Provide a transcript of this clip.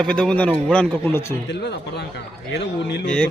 పెద్దగా ఉందని కూడా అనుకోకుండా. తెలియదు అప్పటిదాకా ఏదో నీళ్ళు. ఏ.